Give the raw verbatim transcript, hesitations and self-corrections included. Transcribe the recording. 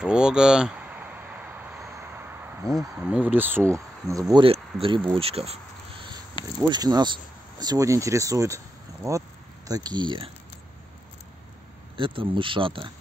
Дорога. Ну, а мы в лесу на сборе грибочков. Грибочки нас сегодня интересуют вот такие. Это мышата.